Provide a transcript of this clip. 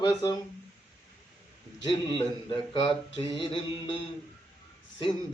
வசம். ஜில்லென்ற காற்றே நில்லு.